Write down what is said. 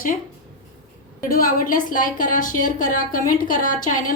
Video आवडल्यास like करा, share करा, कमेंट करा. चॅनल.